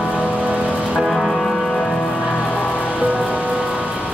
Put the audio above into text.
(no speech)